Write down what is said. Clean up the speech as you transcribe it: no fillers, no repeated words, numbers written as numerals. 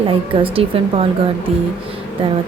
Like Stephen Paul గారిది, తర్వాత.